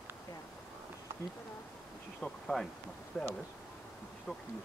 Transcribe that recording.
Ja. Dus je skiet, is je stok fijn, maar het stijl is, moet die stok hier.